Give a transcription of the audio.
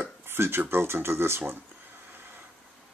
Feature built into this one.